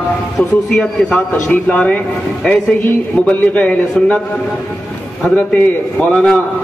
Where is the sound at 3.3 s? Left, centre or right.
Left.